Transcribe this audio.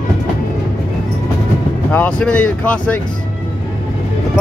Some of these classics. The